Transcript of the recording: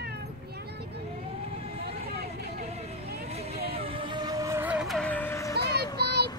Bye bye.